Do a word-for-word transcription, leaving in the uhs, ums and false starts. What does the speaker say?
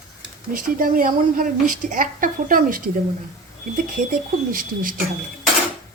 মিষ্টিটা আমি এমনভাবে মিষ্টি, একটা ফোঁটা মিষ্টি দেবো না, কিন্তু খেতে খুব মিষ্টি মিষ্টি হবে।